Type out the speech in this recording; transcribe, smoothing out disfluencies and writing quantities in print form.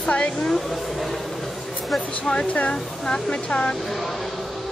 Zeigen, was ich heute Nachmittag.